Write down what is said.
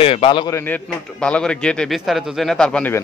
ভালো করে নেট নুট ভালো করে গেটে বিস্তারিত জেনে তারপর নেবেন।